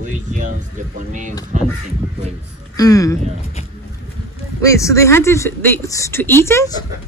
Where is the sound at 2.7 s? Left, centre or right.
Centre.